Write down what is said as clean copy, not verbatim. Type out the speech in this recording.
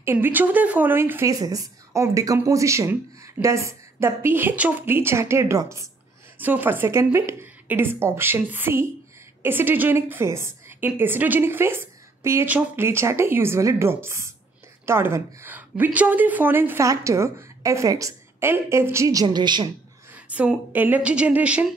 In which of the following phases of decomposition does the pH of leachate drops? So for second bit, it is option C, acetogenic phase. In acetogenic phase, pH of leachate usually drops. Third one, which of the following factor affects LFG generation? So LFG generation